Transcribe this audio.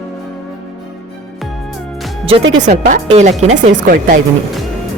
ಜೊತೆಗೆ ಸ್ವಲ್ಪ ಏಲಕ್ಕಿನ ಸೇರಿಸ್ಕೊಳ್ತಾ ಇದ್ದೀನಿ.